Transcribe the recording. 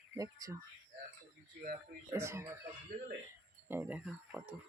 দেখছো? এই দেখো কত।